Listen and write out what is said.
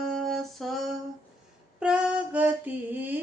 स प्रगति।